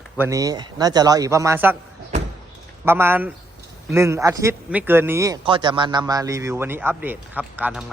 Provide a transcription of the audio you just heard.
วันนี้น่าจะรออีกประมาณสัก ประมาณ1อาทิตย์ไม่เกินนี้ก็จะมานำมารีวิววันนี้อัปเดตครับการทำงาน